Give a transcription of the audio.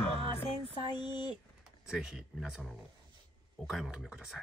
あー、繊細。ぜひ皆様もお買い求めください。